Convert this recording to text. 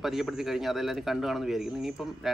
പരിചയപ്പെടുത്തി കഴിഞ്ഞാൽ അതെല്ലാവരും കണ്ടു കാണുമെന്ന് വിചാരിക്കുന്നു. ഇനിയിപ്പം.